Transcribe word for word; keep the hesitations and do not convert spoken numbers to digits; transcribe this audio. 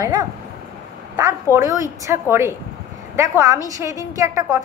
না, তারপরেও ইচ্ছা করে। দেখো, আমি সেই দিনকে একটা কথা।